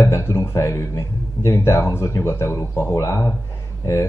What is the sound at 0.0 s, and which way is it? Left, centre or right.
Speech, left.